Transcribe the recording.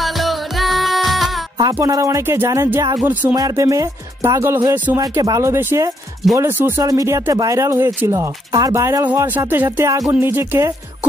আপনারা অনেকে জানেন যে আগুন সুমাইয়ার প্রেমে পাগল হয়ে সুমাইয়াকে ভালোবেসে বলে সোশ্যাল মিডিয়াতে ভাইরাল হয়েছিল। আর ভাইরাল হওয়ার সাথে সাথে আগুন নিজেকে খুব